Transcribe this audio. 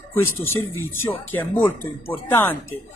Questo servizio, che è molto importante.